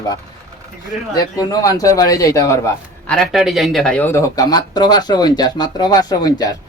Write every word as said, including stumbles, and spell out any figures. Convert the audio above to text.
যে কোনো মানুষের বাড়ি যাইতে পারবা। আর একটা ডিজাইন দেখাই, ও দেখো, মাত্র পাঁচশো পঞ্চাশ, মাত্র পাঁচশো পঞ্চাশ।